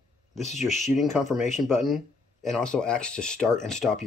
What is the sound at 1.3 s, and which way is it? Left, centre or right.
Speech, left.